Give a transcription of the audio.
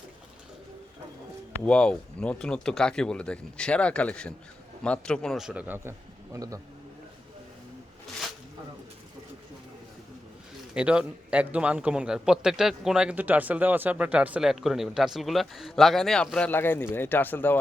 Wow, নতুনত্ব কাকে বলে দেখেন, সেরা কালেকশন, মাত্র 1500 টাকা। ওকে, ওটা দাও। এটা একদম আনকমন কালার, প্রত্যেকটা কোনায় কিন্তু টার্সেল দেওয়া আছে, আপনারা টার্সেল অ্যাড করে নেবেন, টার্সেলগুলো লাগায় নিয়ে আপনারা লাগাই নেবেন, এই টার্সেল দেওয়া।